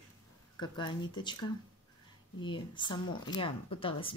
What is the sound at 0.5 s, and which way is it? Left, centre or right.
Speech, centre.